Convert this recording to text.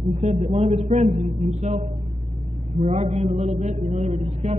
He said that one of his friends and himself were arguing a little bit, they were discussing.